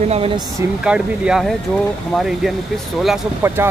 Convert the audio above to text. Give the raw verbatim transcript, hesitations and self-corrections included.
ना मैंने SIM card भी लिया है जो हमारे इंडियन रुपीज़ सोलह सौ पचास।